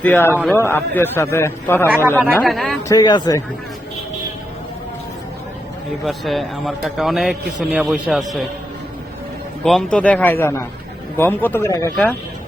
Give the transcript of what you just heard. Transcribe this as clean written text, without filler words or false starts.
আত্মীয় আসবো, আত্মীয়ের সাথে কথা বললেন না, ঠিক আছে। এই পাশে আমার কাকা অনেক কিছু নিয়ে বসে আছে। গম তো দেখাই যায় না। গম কত করে কাকা?